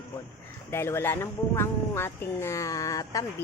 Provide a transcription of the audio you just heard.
Dahil wala nang bunga ang ating tambi.